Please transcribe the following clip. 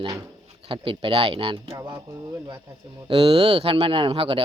นะ คันเป็นไปได้นั่น ก็ว่าพื้นว่าถ้าสมมุติ เออ คันมันนั่นเฮาก็ได้